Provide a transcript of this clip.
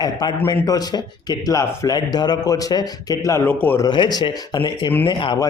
એપાર્ટમેન્ટો છે, કેટલા ફ્લેટ ધારકો છે, કેટલા લોકો રહે છે અને એમને આવવા.